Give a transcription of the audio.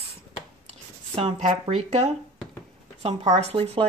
Some paprika, some parsley flakes.